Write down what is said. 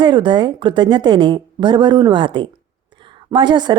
हृदय कृतज्ञतेने भरभरून वाहते. माझ्या सर्व.